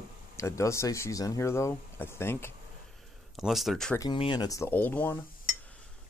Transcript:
It does say she's in here, though, I think. Unless they're tricking me and it's the old one.